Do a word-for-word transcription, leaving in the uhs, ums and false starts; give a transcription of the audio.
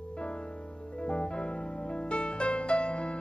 (no speech)